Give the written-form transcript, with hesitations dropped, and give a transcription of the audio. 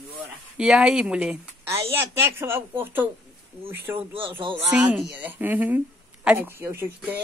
E aí, mulher? Aí até que você cortou o estouro do anzol lá, né? Uhum. Aí eu cheguei.